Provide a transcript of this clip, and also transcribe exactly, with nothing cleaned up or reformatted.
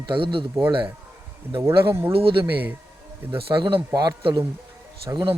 தகுந்தது போல இந்த உலகம் முழுவதுமே இந்த சகுனம் பார்த்தலும் சகுனம்.